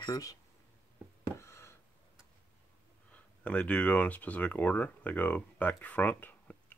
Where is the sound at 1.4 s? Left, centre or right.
Left.